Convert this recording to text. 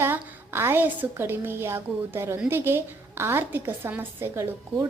ಆಯಸ್ಸು ಕಡಿಮೆಯಾಗುವುದರೊಂದಿಗೆ ಆರ್ಥಿಕ ಸಮಸ್ಯೆಗಳು ಕೂಡ.